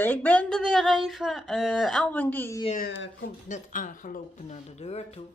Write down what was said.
Ik ben er weer even. Elwin die komt net aangelopen naar de deur toe.